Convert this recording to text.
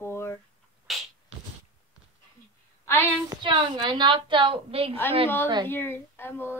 4. I am strong. I knocked out Big Fred. I'm all.